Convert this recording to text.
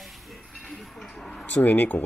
常にここ。